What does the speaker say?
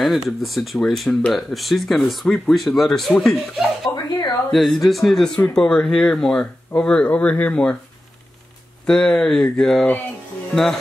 Advantage of the situation, but if she's going to sweep, we should let her sweep. Over here. All Yeah, you just need to sweep over here more. Over here more. There you go. Thank you. No.